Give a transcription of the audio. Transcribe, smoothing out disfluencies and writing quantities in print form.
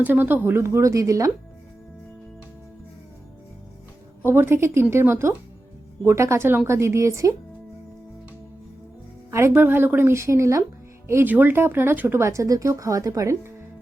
মতো হলুদ গুঁড়ো দিয়ে দিলাম। ওপর থেকে 3টের মতো গোটা কাঁচা লঙ্কা দিয়ে দিয়েছি। আরেকবার ভালো করে মিশিয়ে নিলাম। এই ঝোলটা আপনারা ছোট বাচ্চাদেরকেও খাওয়াতে পারেন।